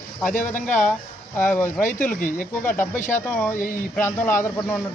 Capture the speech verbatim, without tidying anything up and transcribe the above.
అదేవిధంగా రైతులకి ఎక్కువగా డెబ్బై శాతం ఈ ప్రాంతంలో ఆధారపడిన.